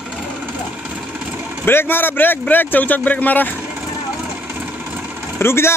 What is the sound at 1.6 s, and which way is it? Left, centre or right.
A man's voice, left.